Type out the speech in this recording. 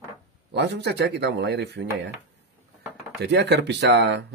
Langsung saja kita mulai reviewnya ya. Jadi agar bisa